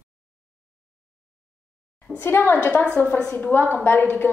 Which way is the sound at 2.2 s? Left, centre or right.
Left.